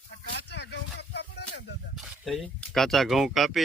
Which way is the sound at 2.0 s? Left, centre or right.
Centre.